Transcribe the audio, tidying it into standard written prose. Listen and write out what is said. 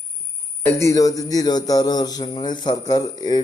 2025-26 വർഷങ്ങളിൽ സർക്കാർ.